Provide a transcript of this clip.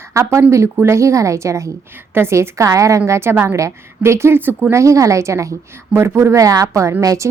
आपण बिलकुलही घालायच्या नाही. तसेच काळ्या रंगाच्या बांगड्या देखील चुकूनही घालायच्या नाही. भरपूर वेळा आपण मॅचिंग.